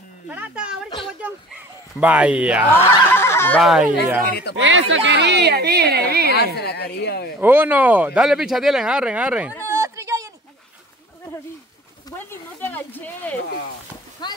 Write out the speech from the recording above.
Vaya. Vaya. Eso quería, mire, mire. Uno, dale, picha, dile, agarren, agarren. 1, 2, 3, ya, Jenny. Wendy, no te agaches.